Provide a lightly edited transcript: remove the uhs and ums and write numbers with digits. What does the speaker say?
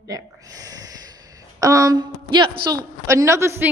There. Yeah, so another thing.